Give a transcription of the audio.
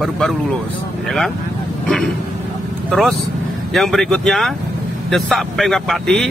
Baru-baru lulus, ya kan? Terus yang berikutnya, desak Pemkab Pati.